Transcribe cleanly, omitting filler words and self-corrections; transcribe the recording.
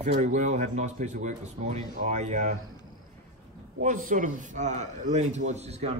Very well, had a nice piece of work this morning. I was sort of leaning towards just going